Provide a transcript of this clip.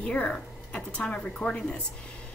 Year at the time of recording this.